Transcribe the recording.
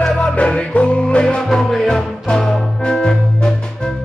Levanderi kullia komeampaa.